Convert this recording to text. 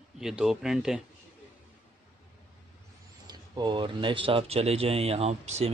ये दो प्रिंट हैं। और नेक्स्ट आप चले जाएं यहाँ से।